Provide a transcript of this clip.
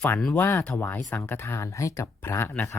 ฝันว่าถวายสังฆทานให้กับพระนะครับ